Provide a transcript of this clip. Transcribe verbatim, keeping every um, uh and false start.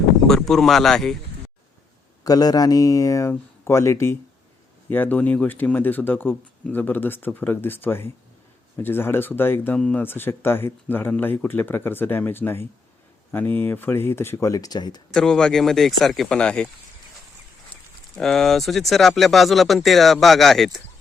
भरपूर माल आहे. कलर आणि क्वालिटी या दोन्ही गोष्टीमध्ये सुद्धा खूप जबरदस्त फरक दिसतो आहे. म्हणजे झाडंसुद्धा एकदम सशक्त आहेत, झाडांनाही कुठल्या प्रकारचं डॅमेज नाही आणि फळेही तशी क्वालिटीचे आहेत. सर्व बागेमध्ये एकसारखेपण आहे. अं, सुजित सर, आपल्या बाजूला पण ते बागा आहेत.